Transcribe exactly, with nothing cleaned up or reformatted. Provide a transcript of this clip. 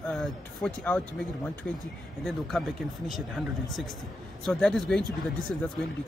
uh, forty out to make it one twenty, and then they'll come back and finish at one hundred sixty. So that is going to be the distance that's going to be.